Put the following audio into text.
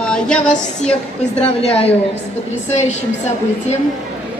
Я вас всех поздравляю с потрясающим событием.